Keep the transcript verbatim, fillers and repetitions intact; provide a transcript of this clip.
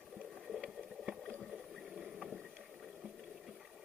(no speech)